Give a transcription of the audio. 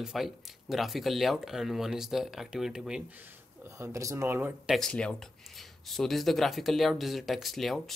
File, graphical layout, and one is the activity main. There is a normal text layout. So this is the graphical layout, this is the text layout.